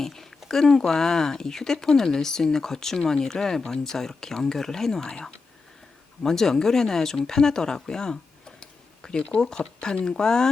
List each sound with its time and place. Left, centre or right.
0.0 s speech: centre